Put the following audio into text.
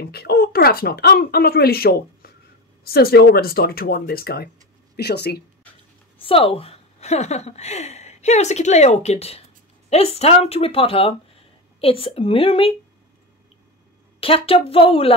Or perhaps not. I'm not really sure, since they already started to water this guy. We shall see. So, here's a Cattleya orchid. It's time to repot her. It's Myrmi Katavola.